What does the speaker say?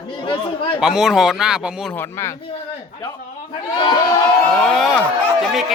มีใครสู้ไหม ประมูลโหดมาก ประมูลโหดมาก โอ้ จะมี